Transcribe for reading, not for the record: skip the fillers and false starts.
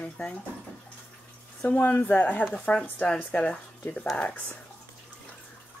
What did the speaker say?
Anything. Some ones that I have the fronts done, I just gotta do the backs.